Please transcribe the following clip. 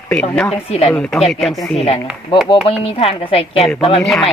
เป็นเนาะ ต้องเฮ็ดจังซี่แหละ เออ ต้องเฮ็ดจังซี่ แก๊สจังซี่แหละนี่บ่มีถ่านก็ใส่แก๊ส เออ บ่มีถ่าน แต่ว่ามีไม้